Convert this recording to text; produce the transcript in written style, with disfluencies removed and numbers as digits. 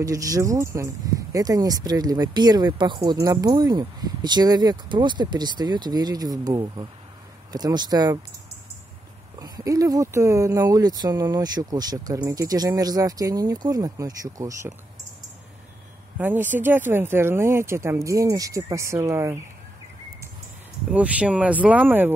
С животными, это несправедливо. Первый поход на бойню, и человек просто перестает верить в Бога. Потому что... Или вот на улицу, но ночью кошек кормить. Эти же мерзавки, они не кормят ночью кошек. Они сидят в интернете, там денежки посылают. В общем, зла моего.